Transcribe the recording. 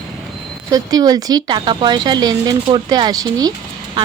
সত্যি বলছি, টাকা পয়সা লেনদেন করতে আসিনি।